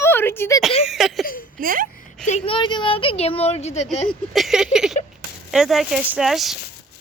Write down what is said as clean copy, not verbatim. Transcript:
Orucu dedi. Ne? Tekne orucu olarak gemi orucu dedi. Evet arkadaşlar.